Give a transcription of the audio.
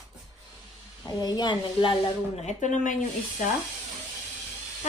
Kaya yan, naglalaro na. Ito naman yung isa.